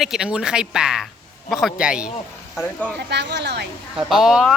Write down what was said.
ได้กินองุ่นไข่ป่า บ่เข้าใจ อันนั้นก็ ไข่ปลาก็อร่อย ไข่ปลา อ๋อ